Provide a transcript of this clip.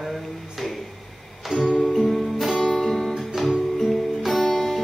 มสี่